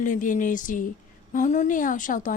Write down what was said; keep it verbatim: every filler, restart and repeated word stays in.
လွင်ပြင်တွေဆီမောင်တို့နှစ်ယောက်လျှောက်သွား။